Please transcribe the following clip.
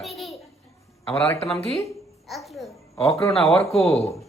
আমার আরেকটা নাম কি? অক্র না, অর্ক।